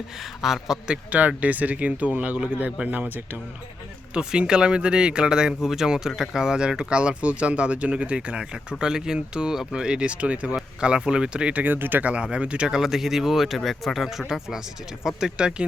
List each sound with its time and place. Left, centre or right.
0.2 s a man's voice: centre
1.4 s speech: right
3.1 s speech: right
4.1 s speech: centre
8.8 s speech: centre
11.6 s speech: right
12.0 s speech: right
12.7 s speech: centre